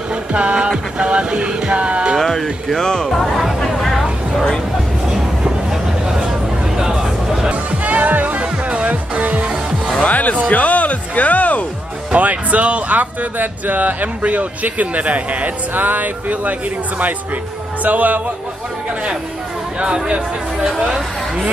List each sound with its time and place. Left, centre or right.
0.1 s music: right
2.1 s speech: centre
3.1 s music: centre
5.1 s a sound: centre
7.5 s music: right
10.0 s music: left
12.1 s speech: right
17.8 s speech: right